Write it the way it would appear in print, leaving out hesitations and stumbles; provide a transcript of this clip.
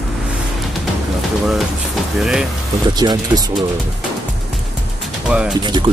Donc après voilà, je me suis fait opérer. Donc là, tu es rentré sur le. Ouais. Et tu t'es